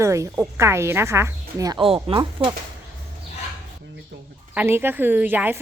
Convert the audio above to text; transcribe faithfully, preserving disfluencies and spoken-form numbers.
เลยอกไก่นะคะ เนี่ยออกเนาะพวก มันไม่ตรง อันนี้ก็คือย้าย